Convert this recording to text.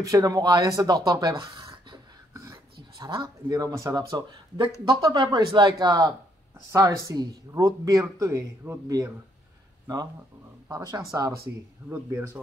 Siya na mukha niya sa Dr. Pepper. Masarap. Hindi raw masarap. So, Dr. Pepper is like Sarsi. Root beer to eh. Root beer. No? Para siyang Sarsi. Root beer. So,